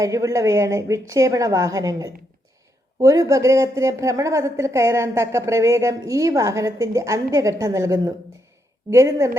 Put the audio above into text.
കഴിവുള്ളവയാണ് വിക്ഷേപണ വാഹനങ്ങൾ. ഒരു ഉപഗ്രഹത്തിന് ഭ്രമണപഥത്തിൽ കയറാൻ തക്ക പ്രവേഗം ഈ വാഹനത്തിന്റെ അന്ത്യഘട്ടം നൽകുന്നു. ഗതി.